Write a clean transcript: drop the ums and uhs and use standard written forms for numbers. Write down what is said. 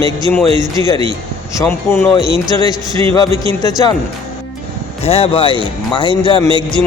Maxximo HD গাড়ি সম্পূর্ণ interest ফ্রিভাবে কিনতে চান? হ্যাঁ ভাই, মাহিন্দ্রা ম্যাক্সিমো।